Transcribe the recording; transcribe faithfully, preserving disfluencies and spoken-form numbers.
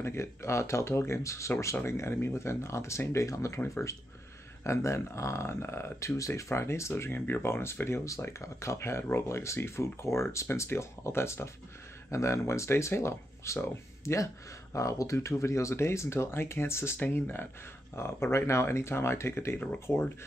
Gonna get uh, Telltale Games, so we're starting Enemy Within on the same day, on the twenty-first. And then on uh, Tuesdays, Fridays, those are gonna be your bonus videos like uh, Cuphead, Rogue Legacy, Food Court, Spin Steel, all that stuff. And then Wednesday's Halo. So yeah, uh, we'll do two videos a day until I can't sustain that. Uh, but right now, anytime I take a day to record,